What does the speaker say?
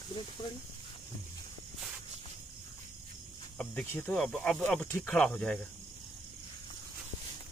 अब देखिए तो अब ठीक खड़ा हो जाएगा।